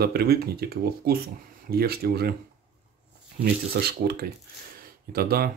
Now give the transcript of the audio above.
Привыкнете к его вкусу, ешьте уже вместе со шкуркой. И тогда